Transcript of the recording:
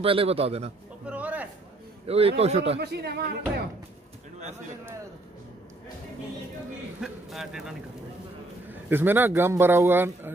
पहले बता देना। वो एक और छोटा। इसमें ना गम भरा हुआ।